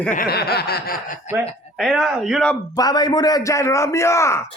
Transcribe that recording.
Well, ayun na, bye-bye muna dyan, Romeo!